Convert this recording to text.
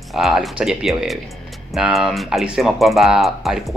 Alikutaja pia wewe na alisema kwamba alipokuwa